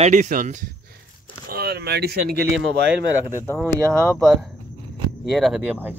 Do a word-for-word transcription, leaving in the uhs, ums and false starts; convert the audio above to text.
Medicine, और medicine के लिए मोबाइल में रख देता हूँ यहाँ पर, ये रख दिया भाई।